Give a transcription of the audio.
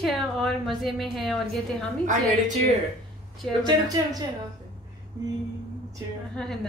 है और मज़े में है। और ये थे हम ही। I made a chair. Chair. Chair, chair, chair. Chair.